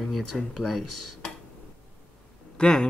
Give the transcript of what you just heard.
It in place. Then